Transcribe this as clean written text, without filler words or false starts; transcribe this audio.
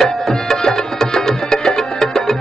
(no speech)